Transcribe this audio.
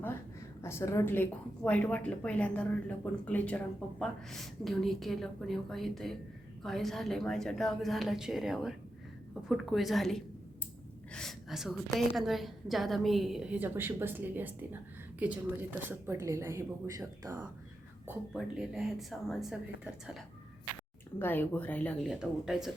असं रडले, खूप वाईट वाटलं. पहिल्यांदा रडलं, पण क्लेचर आणि पप्पा घेऊन हे केलं. पण हे का इथे काय झालंय, माझ्या डाग झाला चेहऱ्यावर, फुटकुळी झाली. असं होतं एखाद्या वेळेस. ज्यादा मी ह्याच्यापाशी बसलेली असते ना किचनमध्ये, तसं पडलेलं आहे, बघू शकता, खूप पडलेले आहेत सामान सगळे. तर चला, गाय घोरायला लागली, आता उठायचं.